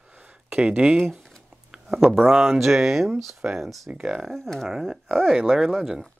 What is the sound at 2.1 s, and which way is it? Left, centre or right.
Speech, centre.